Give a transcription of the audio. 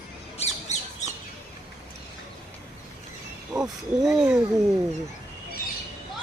Of, oo.